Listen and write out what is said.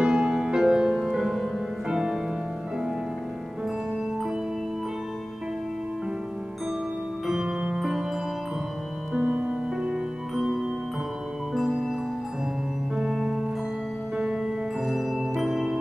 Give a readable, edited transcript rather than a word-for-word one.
(no speech)